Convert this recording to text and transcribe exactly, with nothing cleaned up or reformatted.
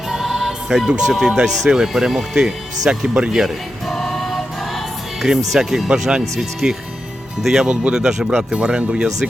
Хай Дух Святий дасть сили перемогти всякі бар'єри. Крім всяких бажань світських, диявол буде даже брати в оренду язик.